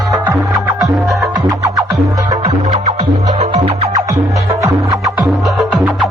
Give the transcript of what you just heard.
(no speech)